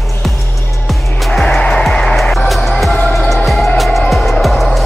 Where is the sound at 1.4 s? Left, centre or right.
Centre.